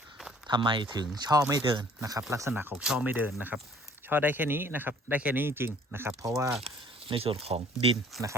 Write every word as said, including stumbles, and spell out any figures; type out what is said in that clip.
ทำไมถึงช่อไม่เดินนะครับ ลักษณะของช่อไม่เดินนะครับ ช่อได้แค่นี้นะครับ ได้แค่นี้จริงๆนะครับ เพราะว่าในส่วนของดินนะครับ